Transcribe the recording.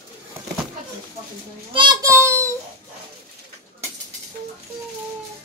Cut this fucking thing off.